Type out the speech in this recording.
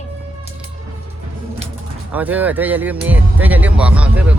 เอาเธอ เธออย่าลืมนี่ เธออย่าลืมบอกน้องเธอไป